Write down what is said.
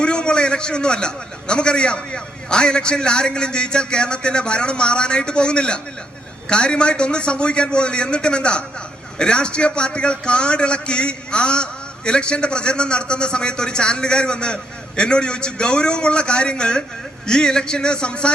ഗൗരവമുള്ള ഇലക്ഷൻ ഒന്നുമല്ല. നമുക്കറിയാം, ആ ഇലക്ഷനിൽ ആരെങ്കിലും ജയിച്ചാൽ കേരളത്തിന്റെ ഭരണം മാറാനായിട്ട് പോകുന്നില്ല, കാര്യമായിട്ടൊന്നും സംഭവിക്കാൻ പോകുന്നില്ല. എന്നിട്ടും എന്താ, രാഷ്ട്രീയ പാർട്ടികൾ കാടിളക്കി ആ ഇലക്ഷന്റെ പ്രചരണം നടത്തുന്ന സമയത്ത് ഒരു ചാനലുകാർ വന്ന് എന്നോട് ചോദിച്ചു, ഗൗരവമുള്ള കാര്യങ്ങൾ ഈ ഇലക്ഷന്.